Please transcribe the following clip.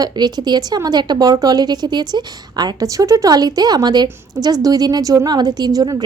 রেখে দিয়েছে। আমাদের একটা বড় ট্রলি রেখে দিয়েছে, আর একটা ছোট ট্রলিতে আমাদের জাস্ট 2 দিনের জন্য আমাদের তিনজনের।